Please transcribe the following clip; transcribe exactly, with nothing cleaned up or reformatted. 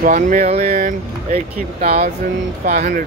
One million eighteen thousand five hundred.